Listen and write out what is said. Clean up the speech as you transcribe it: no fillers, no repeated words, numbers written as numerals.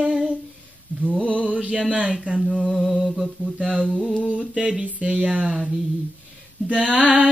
Božja majka mnogo puta u tebi se javi, da.